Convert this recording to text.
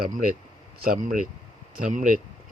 ำเร็จสำเร็จสำเร็จ